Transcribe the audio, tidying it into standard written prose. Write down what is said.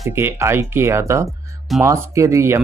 ಆಯ್ಕೆಯಾದ ಮಾಸ್ಕೇರಿ.